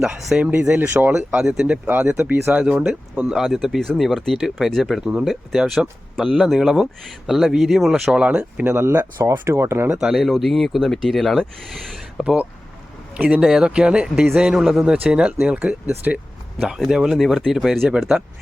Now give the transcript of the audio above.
Same ഡിസൈനിൽ shawl ആദ്യത്തെ പീസായതുകൊണ്ട് ആദ്യത്തെ പീസ് നിവർത്തിയിട്ട് പരിചയപ്പെടുത്തുന്നുണ്ട്. അത്യാവശ്യം നല്ല നീളവും നല്ല വീതിയുമുള്ള ഷോളാണ്. പിന്നെ നല്ല സോഫ്റ്റ് കോട്ടനാണ്, തലയിൽ ഒതുങ്ങി നിൽക്കുന്ന മെറ്റീരിയലാണ്. അപ്പോൾ ഇതിന്റെ ഏതൊക്കെയാണ് ഡിസൈൻ ഉള്ളതെന്ന് വെച്ച് കഴിഞ്ഞാൽ നിങ്ങൾക്ക് ജസ്റ്റ് ഇതേപോലെ നിവർത്തിയിട്ട് പരിചയപ്പെടുത്താം.